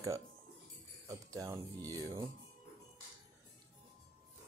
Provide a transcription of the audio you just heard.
A up-down view.